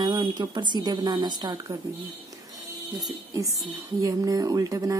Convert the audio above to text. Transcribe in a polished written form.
हुआ उनके ऊपर सीधे बनाना स्टार्ट कर देंगे। जैसे इस ये हमने उल्टे बनाए।